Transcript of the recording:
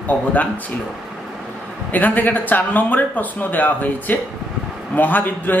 অবদান ছিল। এখান থেকে একটা 4 নম্বরের প্রশ্ন দেওয়া হয়েছে, মহাবিদ্রোহের।